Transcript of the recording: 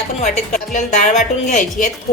आपण वाटीत आपल्याला डाळ वाटून घ्यायची आहे.